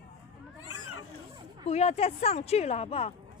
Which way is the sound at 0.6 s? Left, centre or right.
Left.